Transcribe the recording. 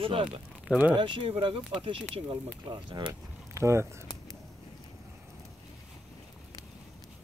Şu anda. Değil mi? Her şeyi bırakıp ateş için kalmak lazım. Evet. Evet.